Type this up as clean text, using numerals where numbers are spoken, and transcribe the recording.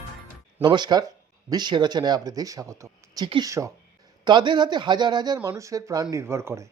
নমস্কার, বিশ্বের রচনায় আপনাদের স্বাগত। চিকিৎসক, তাদের হাতে হাজার হাজার মানুষের প্রাণ নির্ভর করে।